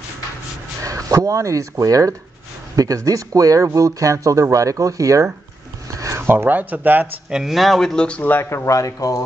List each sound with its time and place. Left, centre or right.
0.8 s speech: right
5.9 s a sound: right
6.2 s speech: right
7.2 s speech: centre
8.0 s speech: centre
8.3 s speech: left